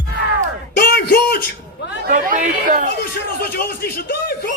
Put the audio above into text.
Дай хоч! А ну ще разочок голосніше, дай хоч!